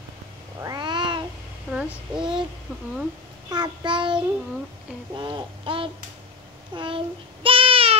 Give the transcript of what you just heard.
Where Terus? 8, 9, 8, 9, 10.